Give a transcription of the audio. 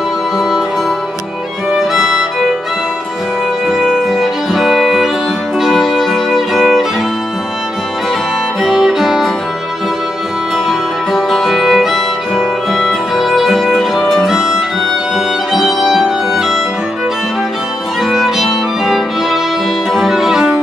(no speech)